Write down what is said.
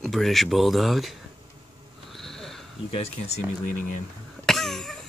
British Bulldog. You guys can't see me leaning in.